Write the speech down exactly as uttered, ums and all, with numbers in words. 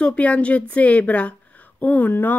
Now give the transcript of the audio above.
Piange Zebra. Oh no!